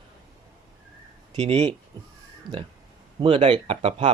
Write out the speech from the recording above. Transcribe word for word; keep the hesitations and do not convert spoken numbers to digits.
ทีนี้ นะ เมื่อได้อัตภาพ